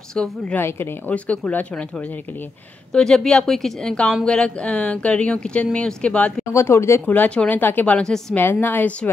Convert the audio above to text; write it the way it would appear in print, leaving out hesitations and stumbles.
उसको ड्राई करें और इसको खुला छोड़ें थोड़ी देर के लिए। तो जब भी आप कोई काम वगैरह कर रही हो किचन में, उसके बाद फिर उनको थोड़ी देर खुला छोड़ें ताकि बालों से स्मेल ना आए।